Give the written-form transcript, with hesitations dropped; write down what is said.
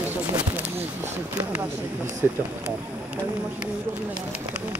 17h30. Ah oui, moi je suis aujourd'hui, madame.